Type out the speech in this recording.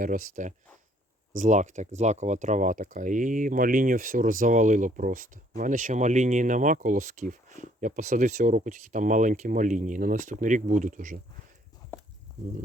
Росте. Злак, так, злакова трава така. І молінію всю завалило просто. У мене ще молінії нема колосків. Я посадив цього року тільки там маленькі молінії. На наступний рік будуть уже.